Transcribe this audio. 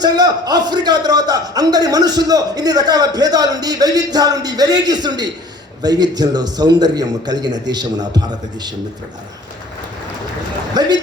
Africa తర్వాత అందరి మనుషుల్లో ఇన్ని రకాల భేదాలుండి, వైవిధ్యాలుండి, వెరైటీస్ ఉండి, వైవిధ్యంలో సౌందర్యము కలిగిన దేశము నా భారతదేశం మిత్రులారా.